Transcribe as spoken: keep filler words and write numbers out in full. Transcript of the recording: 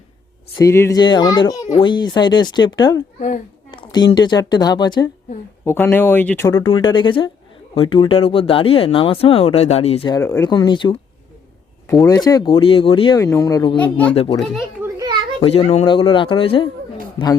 সিঁড়ির যে আমাদের ওই সাইডের স্টেপটার তিনটে চারটে ধাপ আছে, ওখানে ওই যে ছোটো টুলটা রেখেছে, ওই টুলটার উপর দাঁড়িয়ে নামার সময় ওটায় দাঁড়িয়েছে, আর এরকম নিচু পড়েছে, গড়িয়ে গড়িয়ে ওই নোংরার মধ্যে পড়েছে। ওই যে নোংরাগুলো রাখা রয়েছে ভাগ।